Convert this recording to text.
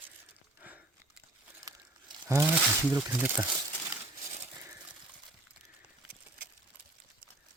아, 참 싱그럽게 생겼다.